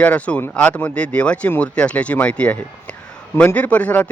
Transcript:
असून आतमध्ये देवाची मूर्ती असल्याची माहिती आहे. मंदिर परिसरातील.